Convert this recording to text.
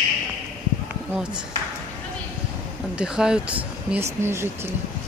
Вот. Отдыхают местные жители.